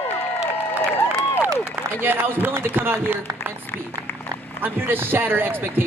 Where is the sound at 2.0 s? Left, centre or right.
Right.